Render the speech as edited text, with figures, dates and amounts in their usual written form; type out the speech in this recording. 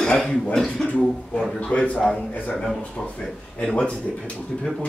What you want to do or re tlo etsang as a member of Stokvel and what is the purpose. The purpose.